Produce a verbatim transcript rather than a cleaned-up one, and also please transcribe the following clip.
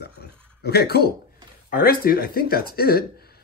That one. Okay, cool. I R S dude, I think that's it.